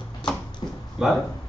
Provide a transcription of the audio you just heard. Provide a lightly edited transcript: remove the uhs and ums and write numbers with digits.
¿Vale?